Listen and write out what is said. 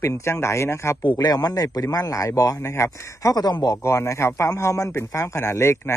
เป็นจั่งใดนะครับ ปลูกแล้วมันได้ปริมาณหลายบ่นะครับ เฮาก็ต้องบอกก่อนนะครับ ฟาร์มเฮามันเป็นฟาร์มขนาดเล็กนะ